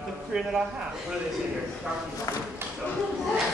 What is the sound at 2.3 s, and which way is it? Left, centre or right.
Speech, left.